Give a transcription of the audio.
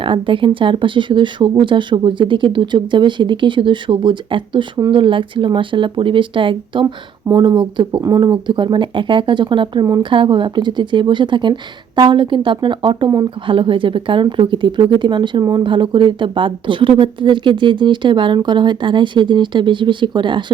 আর দেখেন চারপাশে শুধু সবুজ আর সবুজ, যেদিকে দু চোখ যাবে সেদিকেই শুধু সবুজ। এত সুন্দর লাগছিল মাশাআল্লাহ, পরিবেশটা একদম মনোমুগ্ধকর। মানে একা একা যখন আপনার মন খারাপ হবে, আপনি যদি যেয়ে বসে থাকেন তাহলে কিন্তু আপনার অটো মন ভালো হয়ে যাবে, কারণ প্রকৃতি প্রকৃতি মানুষের মন ভালো করে দিতে বাধ্য। ছোট বাচ্চাদেরকে যে জিনিসটাই বারণ করা হয় তারাই সেই জিনিসটা বেশি বেশি করে। আসলে।